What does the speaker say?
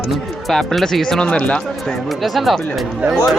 ഇപ്പം ആപ്പിളിന്റെ സീസണൊന്നുമല്ല. രസമുണ്ടോ?